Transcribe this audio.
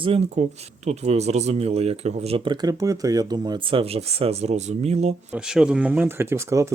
Резинку. Тут ви зрозуміли, як його вже прикріпити. Я думаю, це вже все зрозуміло. Ще один момент хотів сказати.